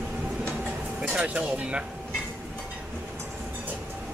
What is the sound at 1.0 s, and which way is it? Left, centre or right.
Speech, right.